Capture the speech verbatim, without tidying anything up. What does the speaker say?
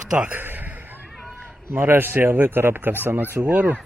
Так. Нарешті я викарабкався на цю гору.